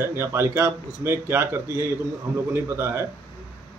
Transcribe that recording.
न्यायपालिका उसमें क्या करती है ये तो हम लोग को नहीं पता है।